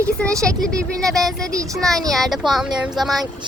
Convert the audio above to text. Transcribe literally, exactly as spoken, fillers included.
İkisinin şekli birbirine benzediği için aynı yerde puanlıyorum zaman.